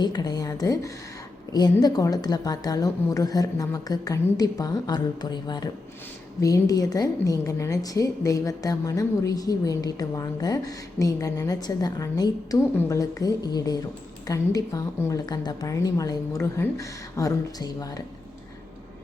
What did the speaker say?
கிடையாது. எந்த கோலத்தில் பார்த்தாலும் முருகர் நமக்கு கண்டிப்பாக அருள் புரிவார். வேண்டியதை நீங்கள் நினச்சி தெய்வத்தை மனமுருகி வேண்டிட்டு வாங்க. நீங்கள் நினச்சதை அனைத்தும் உங்களுக்கு ஈடேறும். கண்டிப்பாக உங்களுக்கு அந்த பழனிமலை முருகன் அருள் செய்வார்.